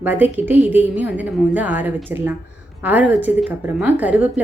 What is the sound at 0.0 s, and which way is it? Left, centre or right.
A woman's voice, centre.